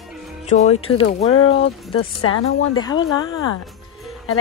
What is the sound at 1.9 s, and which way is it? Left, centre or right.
Speech, left.